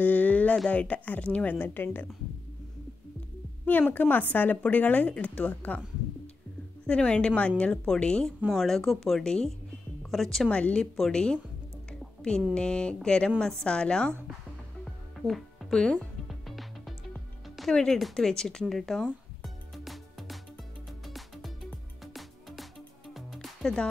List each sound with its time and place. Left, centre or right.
0.0 s a sound: left
0.7 s a woman's voice: left
1.6 s speech: left
3.9 s a woman's voice: left
6.9 s a woman's voice: centre
10.5 s a woman's voice: centre
12.0 s music: centre
12.5 s a woman's voice: centre
14.9 s music: centre
17.6 s a woman's voice: centre
19.4 s music: centre